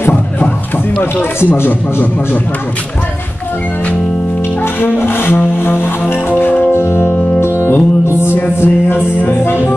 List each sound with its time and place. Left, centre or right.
4.7 s music: left
8.6 s music: left